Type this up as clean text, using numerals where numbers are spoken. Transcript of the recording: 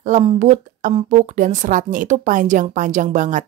Lembut, empuk, dan seratnya itu panjang-panjang banget.